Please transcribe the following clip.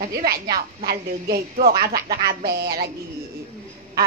Tapi banyak pahala geh itu orang sak rame lagi.